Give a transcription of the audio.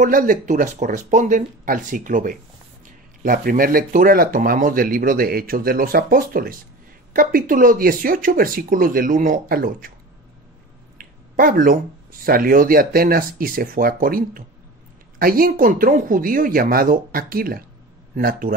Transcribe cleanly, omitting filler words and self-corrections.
Las lecturas corresponden al ciclo B. La primera lectura la tomamos del libro de Hechos de los Apóstoles, capítulo 18, versículos del 1 al 8. Pablo salió de Atenas y se fue a Corinto. Allí encontró un judío llamado Aquila, natural